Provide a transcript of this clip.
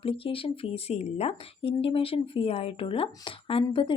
Application fees ഇല്ല. Intimation ഫീ ആയിട്ടുള്ള 50.